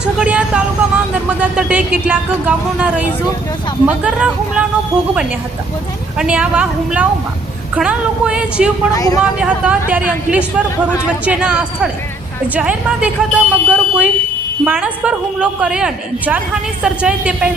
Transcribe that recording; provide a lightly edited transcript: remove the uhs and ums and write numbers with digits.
ઝઘડિયા તાલુકામાં નર્મદા તટે કેટલાક ગામોના રહીશો મગરના હુમલાનો ભોગ બન્યા હતા અને આવા હુમલાઓમાં ઘણા લોકોએ જીવ પણ ગુમાવ્યા હતા. ત્યારે અંકલેશ્વર ભરૂચ વચ્ચેના આ સ્થળે જાહેરમાં દેખાતા મગર કોઈ માણસ પર હુમલો કરે અને જાનહાનિ સર્જાય તે પહેલા.